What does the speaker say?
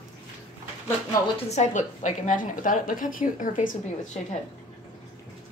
Look, no, look to the side. Look, like imagine it without it. Look how cute her face would be with shaved head.